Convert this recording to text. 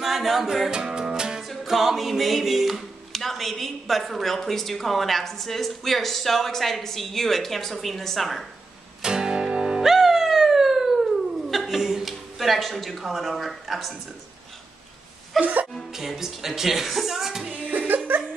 My number, so call me maybe. Not maybe, but for real, please do call in absences. We are so excited to see you at Camp Tzofim this summer. Woo! But actually do call in over absences. Campus. Starting.